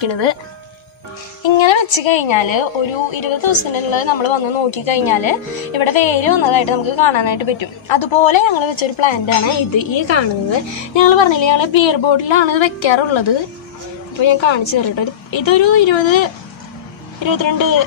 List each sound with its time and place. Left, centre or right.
0.0 s speech: left
1.4 s a woman's voice: left